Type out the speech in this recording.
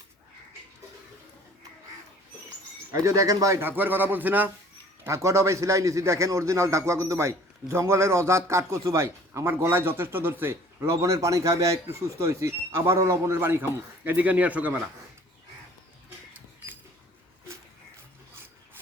এই যে দেখেন ভাই, ঢাকুয়ার কথা বলছি না, ঢাকুয়াটা ভাই সেলাই নিছি, দেখেন অরিজিনাল ঢাকুয়া কিন্তু ভাই, জঙ্গলের অজাত কাঠকচু ভাই। আমার গলায় যথেষ্ট ধরছে, লবণের পানি খাবে একটু সুস্থ হয়েছি, আবারও লবণের পানি খামু। এদিকে নিয়ে আসো ক্যামেরা।